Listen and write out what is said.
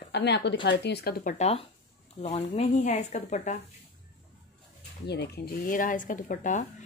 अब मैं आपको दिखा देती हूँ इसका दुपट्टा, लॉन में ही है इसका दुपट्टा। ये देखें जी, ये रहा इसका दुपट्टा।